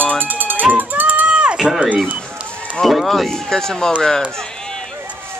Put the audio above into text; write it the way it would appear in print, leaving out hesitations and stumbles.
Carrie Blakely. Catch them all, guys.